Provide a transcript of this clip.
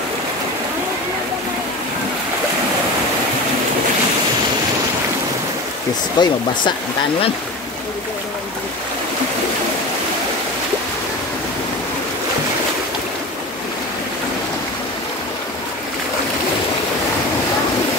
Kiskoy, mabasa ang tanan.